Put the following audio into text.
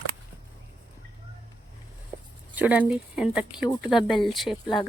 చూడండి ఎంత క్యూట్గా బెల్ షేప్ లాగా.